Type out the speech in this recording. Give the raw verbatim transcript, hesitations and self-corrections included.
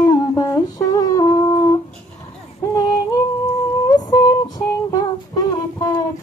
Basho. Lengin sem ching.